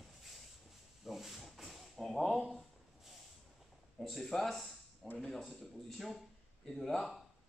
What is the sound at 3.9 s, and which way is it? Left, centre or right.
A man's voice, centre.